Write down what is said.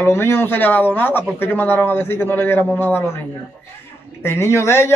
A los niños no se les ha dado nada porque ellos mandaron a decir que no le diéramos nada a los niños. El niño de ella.